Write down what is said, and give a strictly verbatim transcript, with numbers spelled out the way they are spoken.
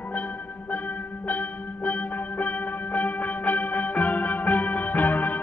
(no speech)